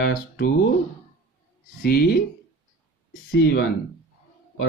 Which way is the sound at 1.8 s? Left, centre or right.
Left.